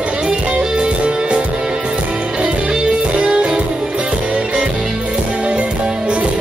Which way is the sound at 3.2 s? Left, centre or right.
Right.